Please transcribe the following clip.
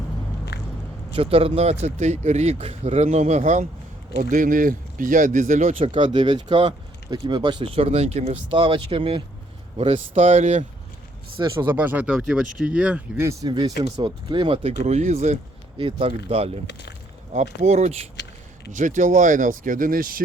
14 рік Renault Megane, 1,5 дизельочок К9К, такими, бачите, чорненькими вставочками в рестайлі. Все, що забажаєте, автівочки є, 8800, клімати, круїзи і так далі. А поруч GT-Line 1,6.